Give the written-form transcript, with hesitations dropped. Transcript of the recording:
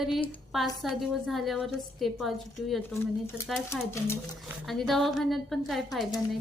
तरी 5-6 दिवस झाल्यावरच ते पॉझिटिव्ह येतो म्हणे, तर काय फायदा नाही आणि दवाखान्यात पण काय फायदा नाही.